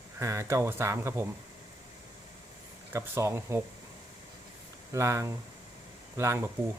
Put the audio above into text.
593 ครับผม กับ 26 ล่าง ล่างบ่ปู